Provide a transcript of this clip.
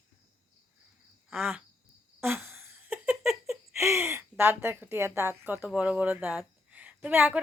আহ দাঁত দেখো টিয়ার দাঁত, কত বড় বড় দাঁত। তুমি করে।